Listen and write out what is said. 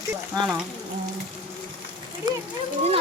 ആണോ?